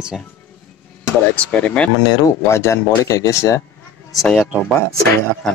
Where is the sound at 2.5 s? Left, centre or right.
Left.